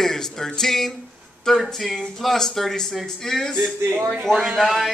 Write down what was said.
Is 13. 13 plus 36 is 50. 49.